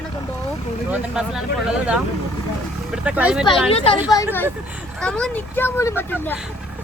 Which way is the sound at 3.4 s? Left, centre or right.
Centre.